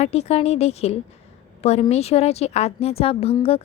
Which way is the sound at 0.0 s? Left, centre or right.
Left.